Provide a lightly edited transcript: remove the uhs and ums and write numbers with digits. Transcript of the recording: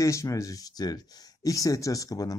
Değişmemiştir. X elektroskopunu.